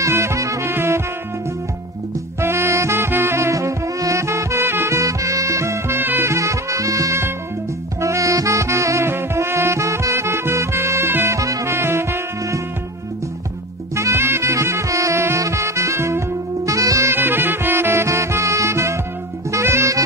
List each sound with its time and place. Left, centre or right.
0.0 s music: right
2.4 s music: right
11.3 s music: right
13.9 s music: right
17.1 s music: right